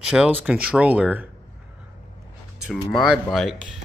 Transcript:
Kjell's controller to my bike.